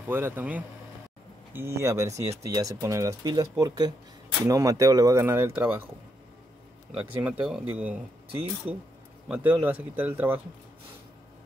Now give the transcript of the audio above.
Fuera también. Y a ver si este ya se pone las pilas, porque si no, Mateo le va a ganar el trabajo. ¿Verdad que sí, Mateo? Digo, sí, tú, Mateo, le vas a quitar el trabajo.